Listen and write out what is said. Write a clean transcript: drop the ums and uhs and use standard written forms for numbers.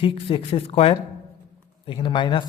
6x square, এখানে minus.